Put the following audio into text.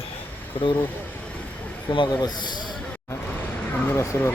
Kadur Shivamogga bus. Bengaluru Hosur.